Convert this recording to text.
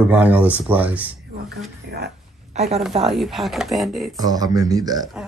For buying all the supplies. You're welcome. I got a value pack of Band-Aids. Oh, I'm going to need that.